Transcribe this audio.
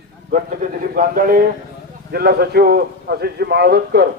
गटनेते दिलीप गांजाळे, जिल्हा सचिव आशिषजी माळवतकर.